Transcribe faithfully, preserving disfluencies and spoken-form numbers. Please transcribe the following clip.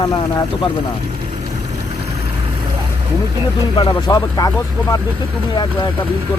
না না, এত পারবে না। তুমি কিনে তুমি পাঠাবে, সব কাগজ তোমার দিকে, তুমি এক একটা বিল।